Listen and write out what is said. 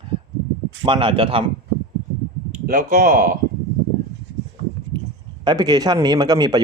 มันอาจจะทำแล้วก็ แอปพลิเคชันนี้มันก็มีประโยชน์